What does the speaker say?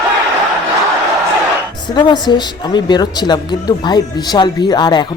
Cinema শেষ, আমি বেরোচ্ছিলাম, কিন্তু ভাই বিশাল ভিড়। আর এখন।